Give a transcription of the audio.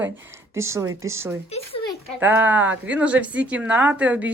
Пішли, пішли. Пішли. Так, він уже всі кімнати обійшов.